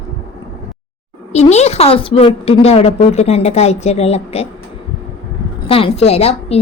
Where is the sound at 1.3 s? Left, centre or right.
Left.